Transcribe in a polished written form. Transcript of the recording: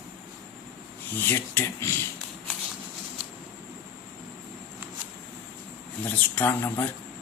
8. இதில் strong number.